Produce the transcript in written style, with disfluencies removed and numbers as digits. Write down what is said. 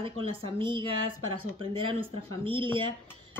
Con las amigas, para sorprender a nuestra familia.